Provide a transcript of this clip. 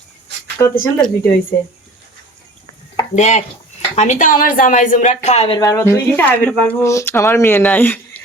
কত সুন্দর ভিডিও হয়েছে। দেখ, আমি তো আমার জামাই জুমরা খাবার পারবো, তুই কি খাবার পারবো? আমার মেয়ে নাই।